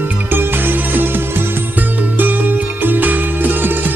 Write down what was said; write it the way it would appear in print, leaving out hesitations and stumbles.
(no speech)